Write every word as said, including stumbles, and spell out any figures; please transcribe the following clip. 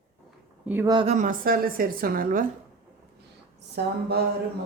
ಇವಾಗ ಮಸಾಲೆ ಸೇರಿಸೋಣ ಅಲ್ವಾ? ಸಾಂಬಾರು.